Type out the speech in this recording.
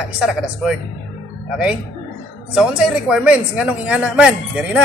Isa ra ka dashboard. Okay? So unsay requirements nganong ingana man? Diri na.